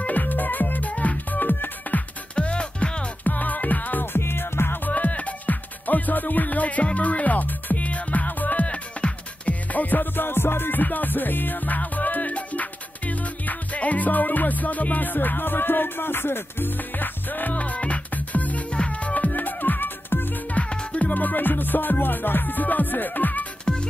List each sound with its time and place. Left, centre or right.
0.0 s music: left
2.3 s music: left
3.3 s music: left
4.0 s music: left
4.8 s music: left
10.8 s music: left
18.7 s music: left
20.5 s music: left
21.1 s music: left
23.6 s music: left